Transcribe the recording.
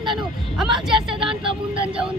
అమలు చేసే దాంట్లో ముందంజ ఉంది.